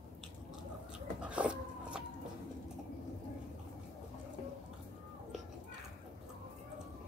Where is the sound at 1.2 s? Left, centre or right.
Centre.